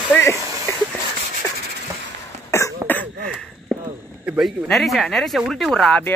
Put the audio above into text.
Bike நரேஷா, நரேஷா உருட்டி விட்றா அப்படியே.